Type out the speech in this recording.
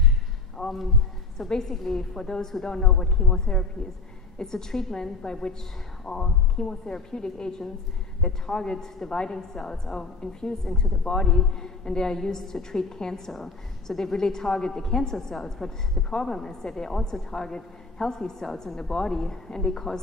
So basically, for those who don't know what chemotherapy is, it's a treatment by which chemotherapeutic agents that target dividing cells are infused into the body, and they are used to treat cancer. So they really target the cancer cells, but the problem is that they also target healthy cells in the body, and they cause